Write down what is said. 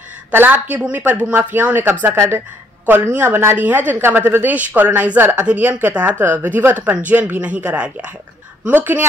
तालाब की भूमि पर भूमाफियाओं ने कब्जा कर कॉलोनियां बना ली हैं, जिनका मध्य प्रदेश कॉलोनाइजर अधिनियम के तहत विधिवत पंजीयन भी नहीं कराया गया है। मुख्य।